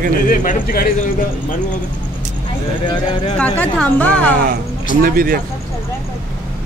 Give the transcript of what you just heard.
मॅडमची गाडी. काका, थांबा. हमने भी रिएक्ट.